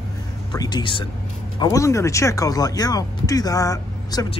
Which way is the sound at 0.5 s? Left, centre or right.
Centre.